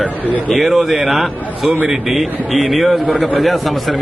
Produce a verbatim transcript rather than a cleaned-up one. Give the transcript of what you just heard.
ఏ రోజైనా సోమిరెడ్డి ఈ నియోజకవర్గ ప్రజా సమస్యల.